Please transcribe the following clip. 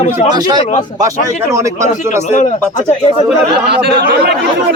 বাসায় এখানে অনেক মানুষজন আছে, বাচ্চা। আচ্ছা, এটা।